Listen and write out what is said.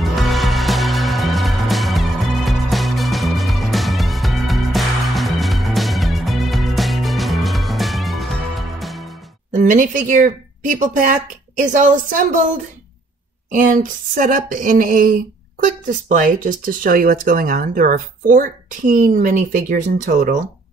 The minifigure PeoplePak is all assembled and set up in a quick display just to show you what's going on. There are 14 minifigures in total.